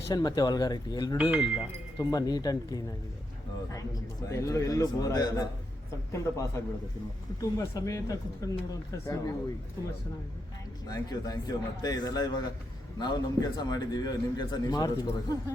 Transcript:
ಮತ್ತು ವಲ್ಗಾರಿಟಿ ಎರಡೂ ಇಲ್ಲ. ತುಂಬ neat and clean ಆಗಿದೆ. ಮತ್ತೆ ಎಲ್ಲೂ ಎಲ್ಲೂ ಬೋರ್ ಆಗಲ್ಲ, ಸಕ್ಕಂತ ಪಾಸ್ ಆಗಿಬಿಡುತ್ತೆ ಸಿನಿಮಾ. ಕುಟುಂಬ ಸಮೇತ ಕುತ್ಕೊಂಡು ನೋಡುವಂಥ ಸಿನಿಮಾ, ತುಂಬ ಚೆನ್ನಾಗಿದೆ. Thank you, thank you. ಮತ್ತೆ ಇದೆಲ್ಲ ಇವಾಗ ನಾವು ನಮ್ಮ ಕೆಲಸ ಮಾಡಿದ್ದೀವಿ, ನಿಮ್ಮ ಕೆಲಸ ನೀವು ಮಾಡ್ತೀವಿ. ಶುರು.